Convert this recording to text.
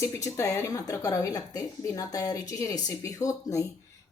रेसिपीची तयारी मात्र करावी लागते, बिना तयारीची ही रेसिपी होत नाही.